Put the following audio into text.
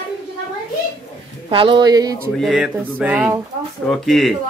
Falou aí, tio. Oiê, tudo bem? Tô aqui.